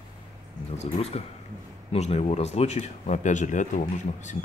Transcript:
Идет загрузка. Нужно его разлочить, но опять же для этого нужно сим.